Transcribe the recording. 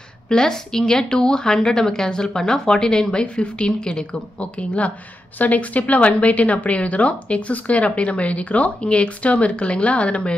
Plus இங்கே 200 நம்ம cancel பண்ணால் 49/15 கிடைக்கும். ஓகேங்களா? ஸோ நெக்ஸ்ட் ஸ்டெப்பில் 1/10 அப்படி எழுதுகிறோம். எக்ஸ் ஸ்கொயர் அப்படி நம்ம எழுதிக்கிறோம். இங்கே எக்ஸ் டேர்ம் இருக்கு இல்லைங்களா, அதை நம்ம